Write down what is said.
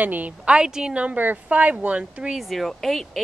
ID number 513088.